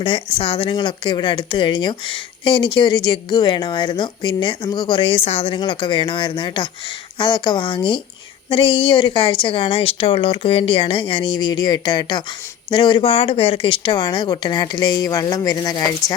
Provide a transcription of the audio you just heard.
നമ്മുടെ സാധനങ്ങളൊക്കെ ഇവിടെ അടുത്ത് കഴിഞ്ഞു. എനിക്ക് ഒരു ജഗ്ഗ് വേണമായിരുന്നു. പിന്നെ നമുക്ക് കുറേ സാധനങ്ങളൊക്കെ വേണമായിരുന്നു കേട്ടോ. അതൊക്കെ വാങ്ങി. അന്നേരം ഈ ഒരു കാഴ്ച കാണാൻ ഇഷ്ടമുള്ളവർക്ക് വേണ്ടിയാണ് ഞാൻ ഈ വീഡിയോ ഇട്ടത് കേട്ടോ. അന്നേരം ഒരുപാട് പേർക്ക് ഇഷ്ടമാണ് കുട്ടനാട്ടിലെ ഈ വള്ളം വരുന്ന കാഴ്ച.